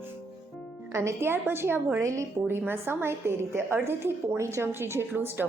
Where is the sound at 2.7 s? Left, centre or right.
Right.